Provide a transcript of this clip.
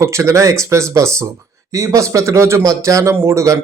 చెందిన express bus. ఈ bus ప్రతిరోజు మధ్యాహ్నం 3 గంటల.